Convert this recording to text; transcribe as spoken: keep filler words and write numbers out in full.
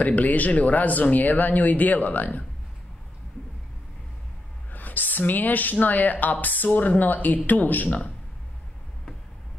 Približili u razumijevanju i djelovanju. Smiješno je, apsurdno i tužno.